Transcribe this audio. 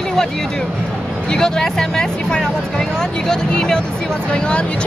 What do you do? You go to SMS, you find out what's going on. You go to email to see what's going on. You